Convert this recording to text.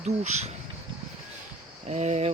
Душ.